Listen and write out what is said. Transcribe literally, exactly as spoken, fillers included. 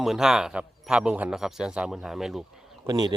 หมื่นห้าครับภาพเบิ่งพันนะครับแสนสามหมื่นห้าแม่ลูกเพิ่นนี่